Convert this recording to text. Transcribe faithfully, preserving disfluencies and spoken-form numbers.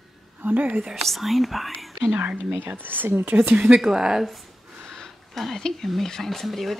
I wonder who they're signed by. Kind of hard to make out the signature through the glass, but I think I may find somebody with